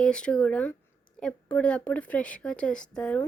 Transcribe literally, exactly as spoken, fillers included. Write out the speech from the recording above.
Taste కూడా ఎప్పటికప్పుడు ఫ్రెష్గా చేస్తారు.